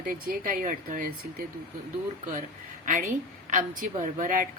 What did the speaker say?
जे काही अडथळे असतील ते दूर कर आणि आमची भरभराट.